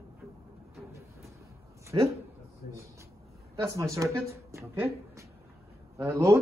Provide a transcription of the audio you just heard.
Yeah? That's my circuit, okay? Load.